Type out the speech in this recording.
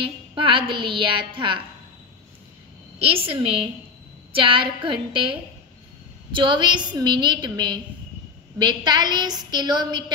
भाग लिया था। इसमें 4 घंटे 24 मिनट में 42 किलोमीटर।